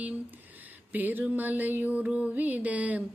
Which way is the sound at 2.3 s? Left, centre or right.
Right.